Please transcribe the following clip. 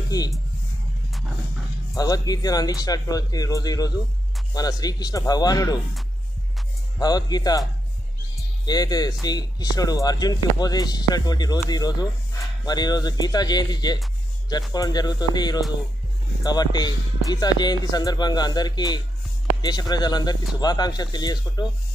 భగవద్గీతను అందించినటువంటి రోజు ఈరోజు. మన శ్రీకృష్ణ భగవానుడు భగవద్గీత ఏదైతే శ్రీకృష్ణుడు అర్జున్కి ఉపదేశించినటువంటి రోజు ఈరోజు. మరి ఈరోజు గీతా జయంతి జరుపుకోవడం జరుగుతుంది ఈరోజు. కాబట్టి గీతా జయంతి సందర్భంగా అందరికీ, దేశ ప్రజలందరికీ శుభాకాంక్షలు తెలియజేసుకుంటూ.